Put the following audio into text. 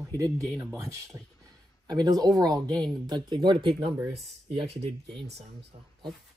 He did gain a bunch. Like, I mean, those overall gain, like, ignore the peak numbers. He actually did gain some. So.